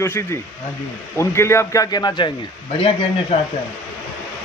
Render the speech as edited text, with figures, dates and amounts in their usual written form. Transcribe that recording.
जोशी जी, हाँ जी, उनके लिए आप क्या कहना चाहेंगे? बढ़िया कहना चाहते हैं।